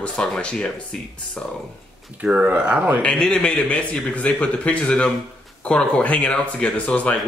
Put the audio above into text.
Was talking like she had receipts, so. Girl, I don't even. And then it made it messier because they put the pictures of them, quote unquote, hanging out together. So it's like,